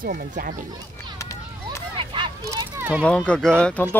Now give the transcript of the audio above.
是我们家的耶。彤彤哥哥，彤彤。